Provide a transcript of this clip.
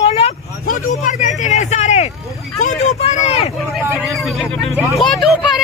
वो लोग खुद ऊपर बैठे हुए सारे, खुद ऊपर है, खुद ऊपर।